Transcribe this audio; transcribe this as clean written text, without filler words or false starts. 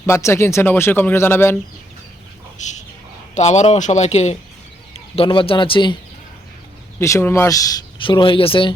বাচ্চা কিনছেন অবশ্যই কমেন্ট করে জানাবেন। তো আবারও সবাইকে ধন্যবাদ জানাচ্ছি। ডিসেম্বর মাস শুরু হয়ে গেছে।